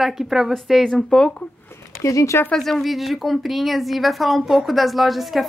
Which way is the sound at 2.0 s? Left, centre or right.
Left.